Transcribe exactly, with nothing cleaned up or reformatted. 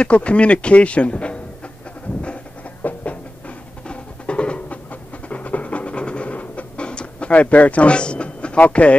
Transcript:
Musical communication. All right, baritones. Okay.